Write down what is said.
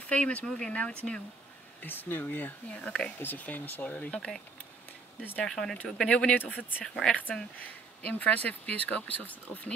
Famous movie and now it's new. It's new, yeah. Ja, oké. Is it famous already? Oké. Dus daar gaan we naartoe. Ik ben heel benieuwd of het zeg maar echt een impressive bioscoop is of niet.